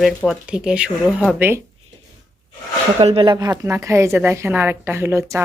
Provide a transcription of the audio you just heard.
পর থেকে শুরু হবে। সকালবেলা ভাত না খাই যে দেখেন আর একটা হলো চা।